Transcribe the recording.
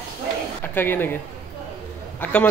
अक्का घे ना, घे अक्का.